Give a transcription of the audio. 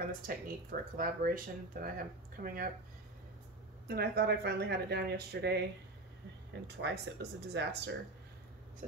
On this technique for a collaboration that I have coming up. And I thought I finally had it down yesterday, and twice it was a disaster. So